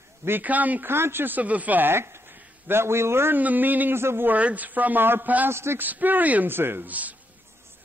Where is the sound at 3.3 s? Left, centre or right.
Right.